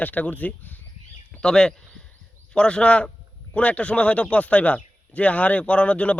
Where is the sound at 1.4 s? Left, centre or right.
Centre.